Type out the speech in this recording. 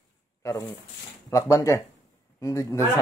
Karung lakban ke.